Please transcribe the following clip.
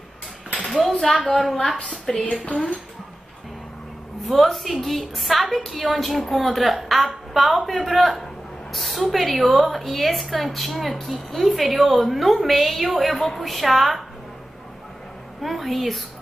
Vou usar agora o lápis preto. Vou seguir, sabe aqui onde encontra a pálpebra superior e esse cantinho aqui inferior? No meio eu vou puxar um risco.